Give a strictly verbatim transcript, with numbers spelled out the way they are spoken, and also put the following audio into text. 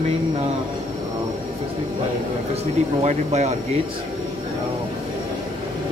Main uh, uh, facility, uh, facility provided by our gates. Uh,